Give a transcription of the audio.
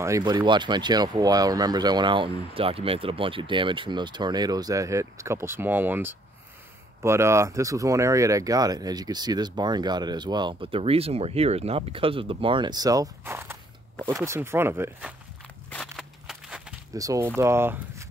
Anybody watch my channel for a while remembers I went out and documented a bunch of damage from those tornadoes that hit. It's a couple small ones. But this was one area that got it. As you can see, this barn got it as well. But the reason we're here is not because of the barn itself, but look what's in front of it. This old